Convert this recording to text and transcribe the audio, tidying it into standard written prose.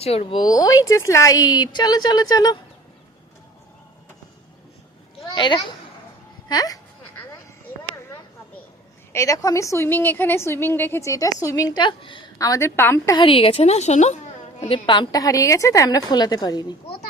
চড়বো ওই যে স্লাইড, চলো চলো চলো। এই দেখো, হ্যাঁ এই দেখো আমি সুইমিং, এখানে সুইমিং রেখেছি। এটা সুইমিংটা আমাদের পাম্পটা হারিয়ে গেছে না শোনো, আমাদের পাম্পটা হারিয়ে গেছে, তাই আমরা ফোলাতে পারিনি।